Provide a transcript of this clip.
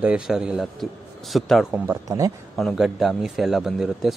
ದೇಶ ಎಲ್ಲ ಸುತ್ತಾಡ್ಕೊಂಡು ಬರ್ತಾನೆ. ಅವನು ಗಡ್ಡ ಮೀಸೆ ಎಲ್ಲ ಬಂದಿರುತ್ತೆ.